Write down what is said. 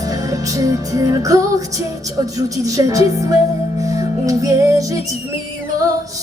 Wystarczy tylko chcieć odrzucić rzeczy złe, uwierzyć w miłość.